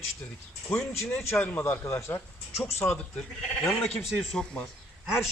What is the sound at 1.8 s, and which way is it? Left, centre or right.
Speech, left.